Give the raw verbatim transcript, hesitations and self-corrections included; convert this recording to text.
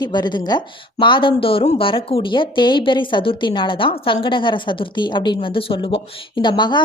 வருதுங்க. மாதந்தோறும் வரக்கூடிய தேய்பிறை சதுர்த்தினால தான் சங்கடகர சதுர்த்தி அப்படின்னு வந்து சொல்லுவோம். இந்த மகா.